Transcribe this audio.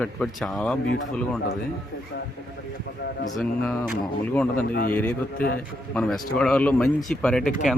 కట్టుబడి చాలా బ్యూటిఫుల్గా ఉంటుంది. నిజంగా మామూలుగా ఉండదండి. ఈ ఏరియాకి వస్తే మన వెస్ట్ గోదావరిలో మంచి పర్యాటక కేంద్రం.